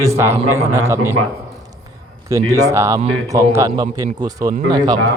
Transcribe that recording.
ที่ 3แล้วนะครับนี่ คืนที่ 3ของการบำเพ็ญกุศลนะครับ